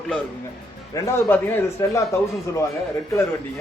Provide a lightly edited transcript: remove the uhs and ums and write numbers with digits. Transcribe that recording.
இருக்குங்க. ரெண்டாவது பார்த்தீங்கன்னா இது ஸ்டெல்லா 1000 சொல்லுவாங்க, ரெட் கலர் வண்டிங்க.